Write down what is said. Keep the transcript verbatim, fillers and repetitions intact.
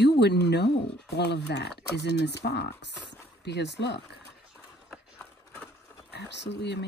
You wouldn't know all of that is in this box because look, absolutely amazing.